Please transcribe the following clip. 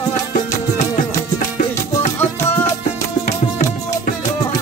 عشق۔